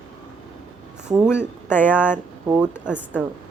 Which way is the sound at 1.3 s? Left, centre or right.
Centre.